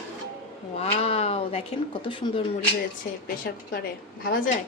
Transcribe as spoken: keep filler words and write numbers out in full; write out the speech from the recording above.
Wow, দেখেন কত সুন্দর মুড়ি হয়েছে প্রেসার কুকারে, ভাবা যায়।